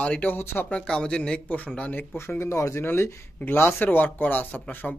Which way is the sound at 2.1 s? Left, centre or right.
Left.